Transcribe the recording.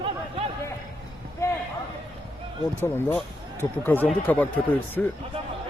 Orta alanda topu kazandı Kabaktepe FC.